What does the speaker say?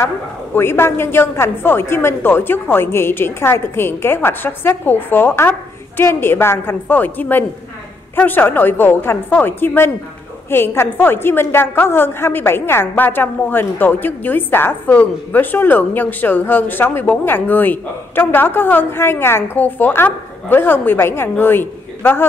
Ủy ban Nhân dân Thành phố Hồ Chí Minh tổ chức hội nghị triển khai thực hiện kế hoạch sắp xếp khu phố ấp trên địa bàn Thành phố Hồ Chí Minh. Theo Sở Nội vụ Thành phố Hồ Chí Minh, hiện Thành phố Hồ Chí Minh đang có hơn 27.300 mô hình tổ chức dưới xã phường với số lượng nhân sự hơn 64.000 người, trong đó có hơn 2.000 khu phố ấp với hơn 17.000 người và hơn